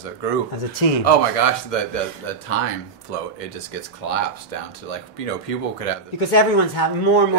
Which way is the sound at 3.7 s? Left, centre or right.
Left.